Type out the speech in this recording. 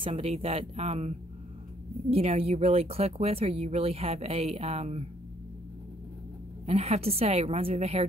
Somebody that, you know, you really click with, or you really have a, and I have to say, it reminds me of a hair.